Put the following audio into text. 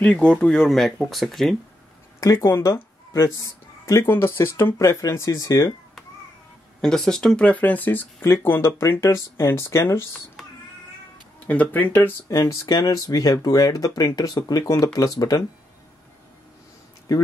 Go to your MacBook screen, click on the system preferences here. In the system preferences, click on the printers and scanners. In the printers and scanners, we have to add the printer, so click on the plus button. You will